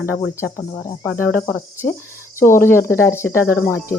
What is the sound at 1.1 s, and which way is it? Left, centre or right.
Cricket, left.